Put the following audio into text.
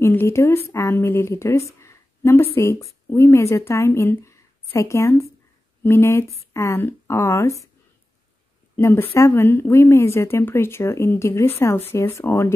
in liters and milliliters. Number 6, we measure time in seconds, minutes, and hours. Number 7, we measure temperature in degrees Celsius or